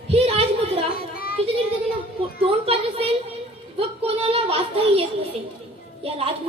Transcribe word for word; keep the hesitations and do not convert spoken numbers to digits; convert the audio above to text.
ही राजमुद्रा कितीतरी जणांना तोंडपाठ असेल व कोणाला वाचताही येत नसेल. या राजमुद्रा.